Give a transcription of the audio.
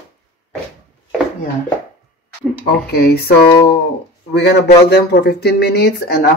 Yeah. Okay, so we're gonna boil them for 15 minutes, and